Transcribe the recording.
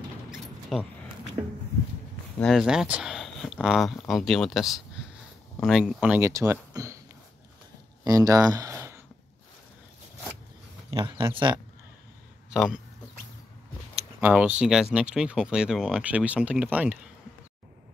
So that is that. I'll deal with this when I get to it. And yeah, that's that. So we'll see you guys next week. Hopefully there will actually be something to find.